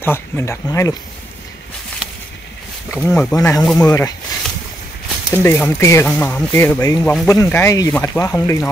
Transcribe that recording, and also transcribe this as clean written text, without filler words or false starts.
Thôi mình đặt máy luôn. Cũng 10 bữa nay không có mưa rồi. Tính đi hôm kia lần mà hôm kia bị vong quýnh cái gì mệt quá không đi nổi.